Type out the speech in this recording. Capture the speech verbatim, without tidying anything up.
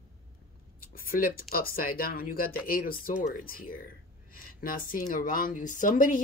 Flipped upside down. You got the Eight of Swords here. Not seeing around you. Somebody